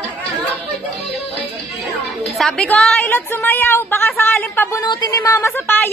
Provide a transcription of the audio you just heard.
Sabi ko nga kay Lot sumayaw, baka sakaling pabunutin ni Mama sa paya.